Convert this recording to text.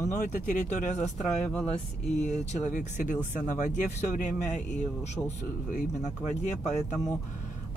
Эта территория застраивалась, и человек селился на воде все время, и ушел именно к воде, поэтому.